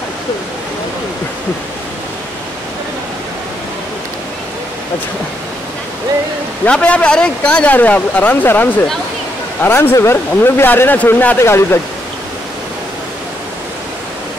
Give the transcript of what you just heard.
अच्छा यहाँ पे, अरे कहाँ जा रहे हैं आप? आराम से, आराम से, आराम से सर, हम लोग भी आ रहे हैं ना, छोड़ने आते गाड़ी तक।